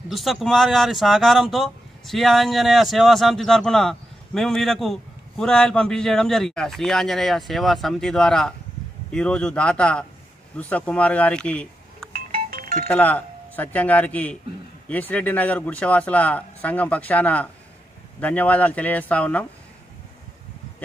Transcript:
దుస్త కుమార్ గారి సహకారంతో శ్రీ ఆంజనేయ సేవా సమితి తరపున మేము వీరకు కూరగాయలు పంపిణీ చేయడం జరిగింది. శ్రీ ఆంజనేయ సేవా సమితి ద్వారా ఈరోజు దాత దుస్త కుమార్ గారికి, పిట్టల సత్యం గారికి ఏసిరెడ్డి నగర్ గుడిసెవాసుల సంఘం పక్షాన ధన్యవాదాలు తెలియజేస్తా ఉన్నాం.